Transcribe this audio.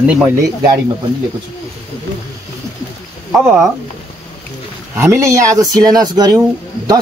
मैले गाडीमा पनि लिएको छु। अब हामीले यहाँ आज शिलान्यास गऱ्यौँ। 10।